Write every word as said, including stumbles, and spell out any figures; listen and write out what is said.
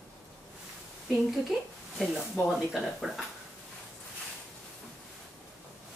పింక్కి ఎల్లో బాగుంది కలర్ కూడా.